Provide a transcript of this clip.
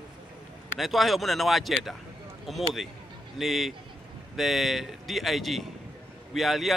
Na nĩtwaheo mũnene wa gender ũmũthĩ nĩ the DIG. We are really.